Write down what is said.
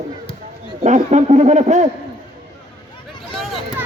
রাজস্থান তুলে ফেলেছে।